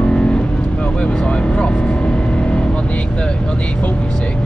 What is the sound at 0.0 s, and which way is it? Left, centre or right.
Vehicle, left.